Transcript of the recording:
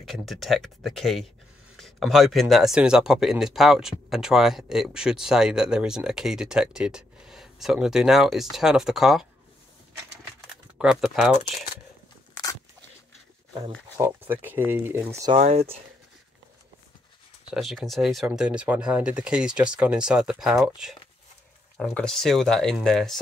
It can detect the key. I'm hoping that as soon as I pop it in this pouch and try, it should say that there isn't a key detected. So what I'm going to do now is turn off the car, grab the pouch and pop the key inside. So as you can see, I'm doing this one-handed. The key's just gone inside the pouch and I'm going to seal that in there.